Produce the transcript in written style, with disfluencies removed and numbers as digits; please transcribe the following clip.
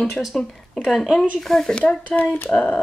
Interesting. I got an energy card for Dark type.